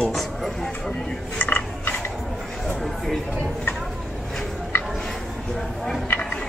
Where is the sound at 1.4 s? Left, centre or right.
Left.